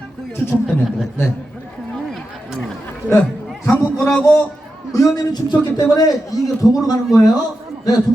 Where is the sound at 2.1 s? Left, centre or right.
Centre.